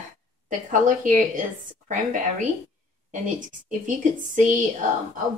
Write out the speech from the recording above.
The color here is cranberry, and it's, if you could see, I'll